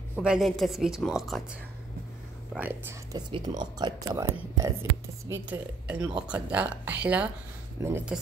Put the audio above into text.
وبعدين تثبيت مؤقت، right، تثبيت مؤقت. طبعا لازم التثبيت المؤقت ده أحلى من التثبيت.